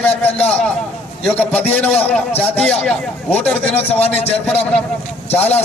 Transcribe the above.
వ్యాప్తంగా ఈ యొక్క 15వ జాతీయ ఓటరు దినోత్సవాన్ని జరపడం చాలా.